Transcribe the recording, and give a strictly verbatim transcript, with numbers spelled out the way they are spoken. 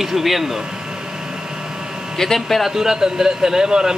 Y subiendo. ¿Qué temperatura tendré, tenemos ahora mismo?